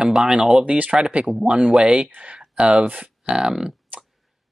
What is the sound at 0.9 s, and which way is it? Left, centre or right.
Speech, right.